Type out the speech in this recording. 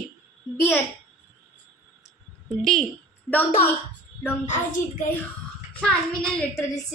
Bear. D. Donkey. Donkey. जीत गई। शानवी ने literally.